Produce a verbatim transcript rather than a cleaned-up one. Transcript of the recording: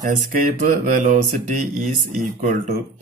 Escape velocity is equal to.